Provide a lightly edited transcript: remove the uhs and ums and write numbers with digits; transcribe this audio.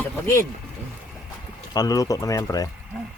Sa pagid. Panluluto naman yan, pre.